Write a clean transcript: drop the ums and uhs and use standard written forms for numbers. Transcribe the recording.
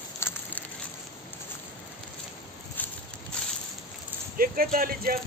Dikkat Ali Cem.